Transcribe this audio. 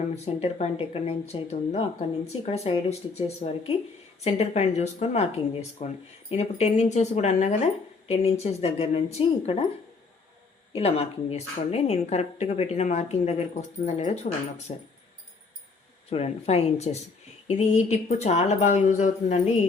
Centre point ఎక్కడి నుంచి అయితే ఉందో అక్కడి నుంచి ఇక్కడ సైడ్ స్టిచెస్ వరకు సెంటర్ పాయింట్ చూసుకొని మార్కింగ్ చేసుకోండి. నేను ఇప్పుడు 10 ఇంచెస్ కూడా అన్నా కదా, 10 ఇంచెస్ దగ్గర నుంచి ఇక్కడ ఇలా మార్కింగ్ చేసుకోండి. నేను కరెక్ట్గా పెట్టిన మార్కింగ్ దగ్గరికి వస్తుందా లేదో చూడండి ఒకసారి. చూడండి, 5 ఇంచెస్. ఇది ఈ టిప్పు చాలా బాగా యూజ్ అవుతుందండి.